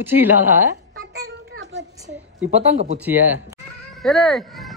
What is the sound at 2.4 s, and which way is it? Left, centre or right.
Speech, right.